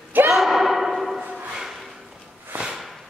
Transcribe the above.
Go!